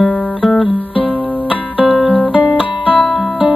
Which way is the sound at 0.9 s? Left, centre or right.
Right.